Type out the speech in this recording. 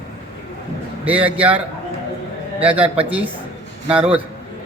2/11/2025ના રોજ.